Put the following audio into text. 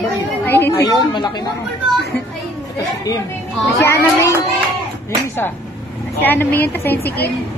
Ayun. Ayun, malaki na. Ito si Kim. Si Ana May. Yung isa. Si Ana May yun, tapos ayun si Kim.